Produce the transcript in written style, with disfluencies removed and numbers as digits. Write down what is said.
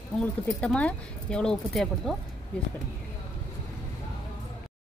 உங்களுக்கு திட்டமாக எவ்வளோ உப்பு தேவைப்படுதோ யூஸ் பண்ணிக்கோங்க.